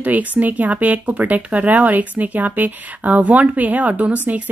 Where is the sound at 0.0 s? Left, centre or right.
Right.